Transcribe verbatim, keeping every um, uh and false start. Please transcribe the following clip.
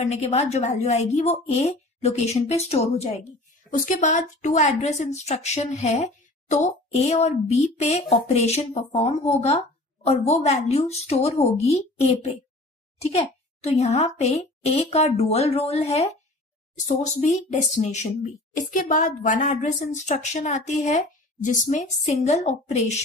करने के बाद जो वैल्यू आएगी वो ए लोकेशन पे स्टोर हो जाएगी। उसके बाद to address instruction है, तो ए और बी पे ऑपरेशन परफॉर्म होगा और वो वैल्यू स्टोर होगी ए पे। ठीक है, तो यहाँ पे ए का डुअल रोल है, सोर्स भी डेस्टिनेशन भी। इसके बाद one address instruction आती है जिसमें सिंगल ऑपरेशन।